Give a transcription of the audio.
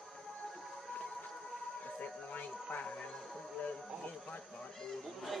សេតណយប៉ាខាងទូលើនេះគាត់បត់ឌូ។